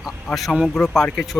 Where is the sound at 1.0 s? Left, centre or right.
Centre.